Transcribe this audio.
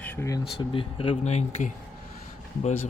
Що він собі рівненький, без.